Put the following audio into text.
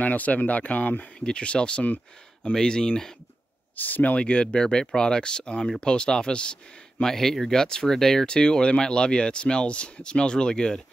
907.com. Get yourself some amazing, smelly good bear bait products. Your post office might hate your guts for a day or two, or they might love you. It smells really good.